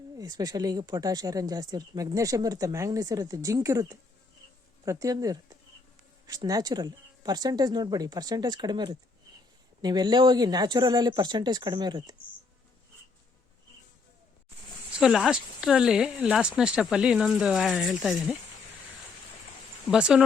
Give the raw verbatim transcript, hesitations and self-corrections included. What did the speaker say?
Especially ಈಗ potash iron ಜಾಸ್ತಿ ಇರುತ್ತೆ, ಮೆಗ್ನೀಷಿಯಮ್ ಇರುತ್ತೆ, ಮ್ಯಾಂಗನೀಸ್ ಇರುತ್ತೆ, ಜಿಂಕ್ ಇರುತ್ತೆ, ಪ್ರತಿಯೊಂದು ಇರುತ್ತೆ. ಅಷ್ಟು ನ್ಯಾಚುರಲ್. ಪರ್ಸೆಂಟೇಜ್ ನೋಡಬೇಡಿ, ಪರ್ಸೆಂಟೇಜ್ ಕಡಿಮೆ ಇರುತ್ತೆ. ನೀವೆಲ್ಲೇ ಹೋಗಿ ನ್ಯಾಚುರಲಲ್ಲಿ ಪರ್ಸೆಂಟೇಜ್ ಕಡಿಮೆ ಇರುತ್ತೆ. ಸೊ ಲಾಸ್ಟಲ್ಲಿ ಲಾಸ್ಟ್ನೇ ಸ್ಟೆಪ್ಪಲ್ಲಿ ಇನ್ನೊಂದು ಹೇಳ್ತಾ ಇದ್ದೀನಿ. ಬಸವನ.